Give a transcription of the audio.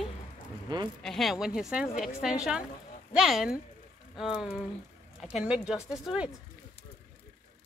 When he sends the extension, then I can make justice to it.